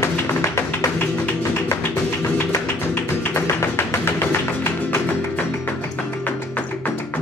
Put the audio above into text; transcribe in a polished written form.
(no speech)